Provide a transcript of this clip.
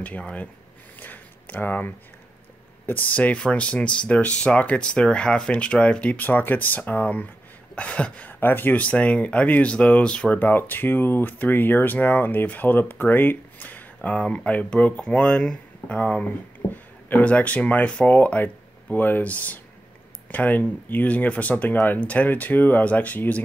On it. Let's say, for instance, their sockets, their half-inch drive deep sockets. I've used those for about 2-3 years now, and they've held up great. I broke one. It was actually my fault. I was kind of using it for something not intended to. I was actually using